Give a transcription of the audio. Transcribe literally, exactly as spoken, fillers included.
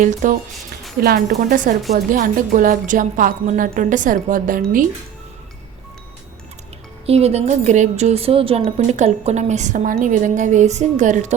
వేలుతో ఇలా అంటుకుంటే సరిపోద్ది. అంటే గులాబ్ జామ్ పాకం ఉన్నట్టుంటే సరిపోద్దండి. ఈ విధంగా గ్రేప్ జ్యూసు జొన్నపిండి కలుపుకున్న మిశ్రమాన్ని ఈ విధంగా వేసి గరిటతో.